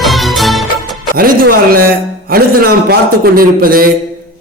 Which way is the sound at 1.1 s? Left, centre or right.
Right.